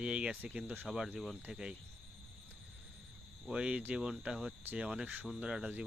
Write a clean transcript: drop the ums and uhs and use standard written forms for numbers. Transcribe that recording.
গেছে কিন্তু সবার জীবন থেকেই। ওই জীবনটা হচ্ছে অনেক সুন্দর একটা জীবন।